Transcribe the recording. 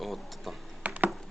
어, 됐다.